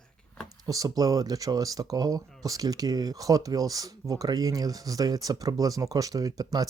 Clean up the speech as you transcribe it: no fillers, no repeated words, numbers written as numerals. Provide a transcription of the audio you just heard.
Особливо для чогось такого, оскільки Hot Wheels в Україні, здається, приблизно коштують 15.